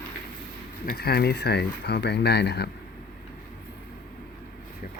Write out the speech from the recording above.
และข้างนี้ใส่ power bank ได้นะครับ เสียบ